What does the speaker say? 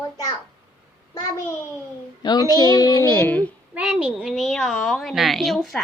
เจ้า บาร์บี้ โอเค อันนี้แม่หนิงอันนี้น้องอันนี้พี่องศา